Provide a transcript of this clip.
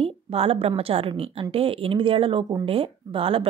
బాలబ్రహ్మచారిణి అంటే 8 ఏళ్లలోపు ఉండే బాల.